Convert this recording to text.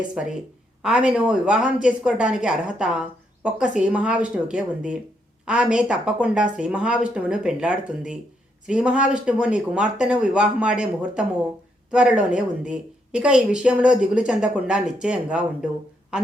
ఆమెను వివాహం చేసుకోవటానికి అర్హత ఒక్క శ్రీ మహావిష్ణువుకే ఉంది. ఆమె తప్పకుండా శ్రీ మహావిష్ణువును పెండ్లాడుతుంది. శ్రీ మహావిష్ణువు నీ కుమార్తెను వివాహమాడే ముహూర్తము త్వరలోనే ఉంది. ఇక ఈ విషయంలో దిగులు చెందకుండా నిశ్చయంగా ఉండు.